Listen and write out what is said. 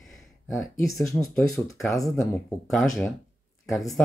И всъщност той се отказа да му покажа как да стане.